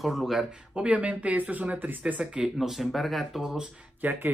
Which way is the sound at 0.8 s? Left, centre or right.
Right.